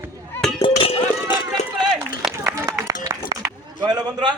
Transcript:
তো হ্যালো বন্ধুরা।